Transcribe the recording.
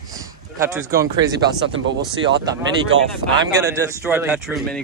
Petru's going crazy about something, but we'll see y'all at the mini golf. I'm gonna destroy Petru mini